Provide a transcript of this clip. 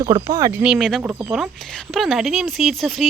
கொடுப்போம். அடினியமே தான் கொடுக்க போகிறோம். அப்புறம் அந்த அடினியம் சீட்ஸை ஃப்ரீ.